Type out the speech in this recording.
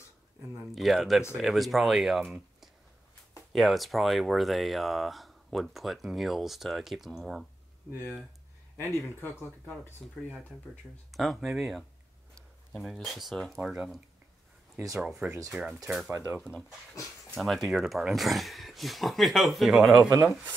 And then yeah, it was probably yeah, it's probably where they would put meals to keep them warm. Yeah, and even cook. Look, it got up to some pretty high temperatures. Oh, maybe, yeah. Yeah, maybe it's just a large oven. These are all fridges here. I'm terrified to open them. That might be your department, Brent. You want me to open them? You want to open them?